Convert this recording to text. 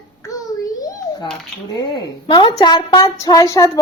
কাকুরে। মামা 4, 5, 6, 7।